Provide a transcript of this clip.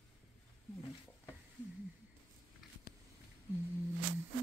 Ano po?